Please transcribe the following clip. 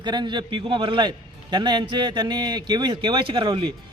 शेतकऱ्यांनी जे पीक विमा भरला आहे त्यांना त्यांनी KYC करायला लावली.